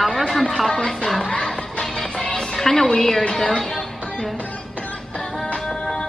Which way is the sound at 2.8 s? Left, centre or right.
Centre.